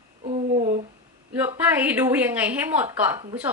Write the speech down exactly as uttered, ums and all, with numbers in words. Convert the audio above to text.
โอ้ เยอะไปดูยังไงให้หมดก่อนคุณผู้ชม